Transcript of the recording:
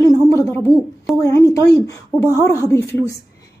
ان هم اللي ضربوه. هو يعني طيب وبهرها بالفلوس.